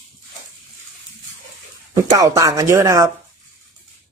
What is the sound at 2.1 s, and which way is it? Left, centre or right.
Speech, centre.